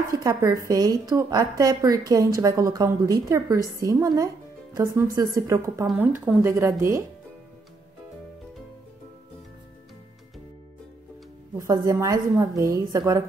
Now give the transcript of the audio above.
Ficar perfeito, até porque a gente vai colocar um glitter por cima, né? Então, você não precisa se preocupar muito com o degradê. Vou fazer mais uma vez, agora.